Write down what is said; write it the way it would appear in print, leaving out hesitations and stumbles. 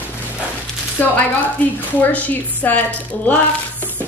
So I got the core sheet set Luxe.